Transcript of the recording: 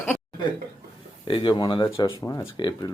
এই যে মনাদার চশমা, আজকে এপ্রিল।